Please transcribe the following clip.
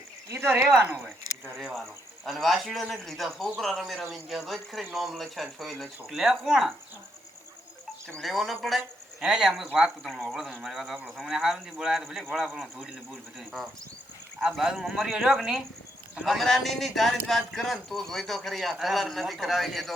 ઈ તો રહેવાનું હોય. ઈ તો રહેવાનું. અને વાસીડો નથી લીધા, છોકરા રમી રમીને ગયા તો જ ખરી નોમ લછા ને છોય લછો. લે કોણ? તેમ લેવો ન પડે. હે લે, હું એક વાત કહું તમને, હોભળો તમે મારી વાત હોભળો. તમને હારું નથી બોલાય તો ભલે ઘોડા પર ધૂળ ને બૂળ બધું. હા. આ બાજુ અમરિયો રહ્યો કે નહીં? અમરાની ની તારી જ વાત કરે ને તો જોઈ તો ખરી, આ કલર નથી કરાવી કે.